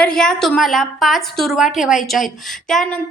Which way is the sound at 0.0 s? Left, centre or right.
Centre.